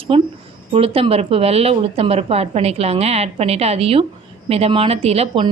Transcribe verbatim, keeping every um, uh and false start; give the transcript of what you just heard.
Spoon உளுத்தம்பருப்பு, வெள்ளை உளுத்தம்பருப்பு ஆட் பண்ணிக்கலாங்க. ஆட் பண்ணிவிட்டு அதையும் மிதமான தீயில பொன்.